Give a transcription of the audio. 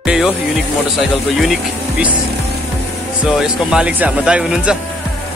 यही हो unique मोटरसाइकलको unique piece. So यसको मालिक चाहिँ हाम्रो दाइ हुनुहुन्छ।